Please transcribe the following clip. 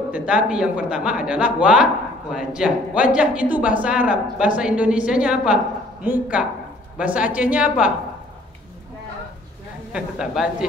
Tetapi yang pertama adalah wajah. Wajah itu bahasa Arab. Bahasa Indonesianya apa? Muka. Bahasa Acehnya apa? Saban.